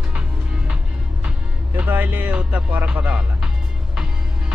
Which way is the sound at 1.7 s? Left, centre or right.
Right.